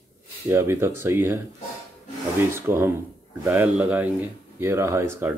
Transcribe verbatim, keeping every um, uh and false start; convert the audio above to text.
ये अभी तक सही है। अभी इसको हम डायल लगाएंगे। ये रहा इसका।